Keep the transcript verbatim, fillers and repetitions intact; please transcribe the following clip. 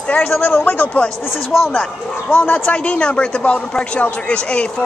There's a little wiggle puss. This is Walnut. Walnut's I D number at the Baldwin Park Shelter is A four.